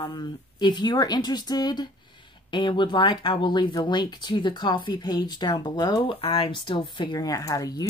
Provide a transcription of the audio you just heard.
If you are interested and would like, I will leave the link to the Ko-fi page down below. I'm still figuring out how to use